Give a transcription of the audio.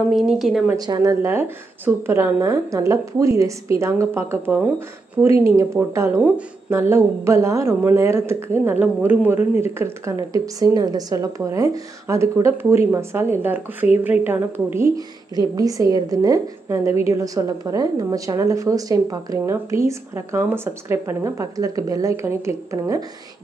இன்றைக்கி நம்ம சேனலில் சூப்பரான நல்ல பூரி ரெசிபி தாங்க பார்க்க போகிறோம். பூரி நீங்கள் போட்டாலும் நல்லா உப்பலாக ரொம்ப நேரத்துக்கு நல்லா மொறு மொறுன்னு இருக்கிறதுக்கான டிப்ஸையும் நான் அதில் சொல்ல போகிறேன். அது கூட பூரி மசால் எல்லாருக்கும் ஃபேவரேட்டான பூரி, இது எப்படி செய்யறதுன்னு நான் இந்த வீடியோவில் சொல்ல போகிறேன். நம்ம சேனலை ஃபர்ஸ்ட் டைம் பார்க்குறீங்கன்னா ப்ளீஸ் மறக்காமல் சப்ஸ்கிரைப் பண்ணுங்கள். பக்கத்தில் இருக்க பெல் ஐக்கானையும் கிளிக் பண்ணுங்கள்.